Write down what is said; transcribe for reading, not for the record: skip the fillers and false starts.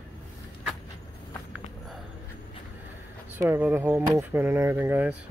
Sorry about the whole movement and everything, guys.